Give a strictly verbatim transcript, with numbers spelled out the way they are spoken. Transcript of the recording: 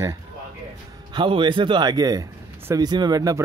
हाँ वो वैसे तो आगे है, सब इसी में बैठना।